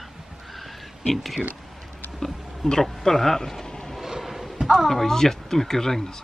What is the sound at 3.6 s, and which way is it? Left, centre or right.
Vehicle, centre.